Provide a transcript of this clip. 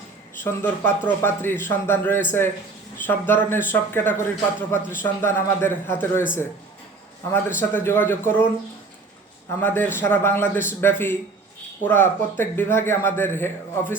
সুন্দর পাত্র পাত্রীর সন্ধান রয়েছে। সব ধরনের সব ক্যাটাগরির পাত্র পাত্রীর সন্ধান আমাদের হাতে রয়েছে। আমাদের সাথে যোগাযোগ করুন। আমাদের সারা বাংলাদেশ ব্যাপী পুরা প্রত্যেক বিভাগে আমাদের অফিস।